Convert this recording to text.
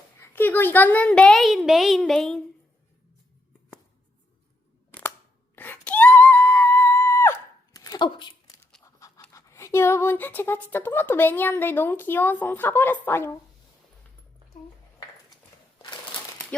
그리고 이거는 메인, 메인, 메인. 귀여워! 여러분, 제가 진짜 토마토 매니아인데 너무 귀여워서 사버렸어요.